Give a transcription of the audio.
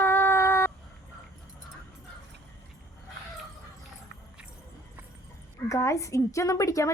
Guys, എനിക്കൊന്നും പിടിക്കാൻ.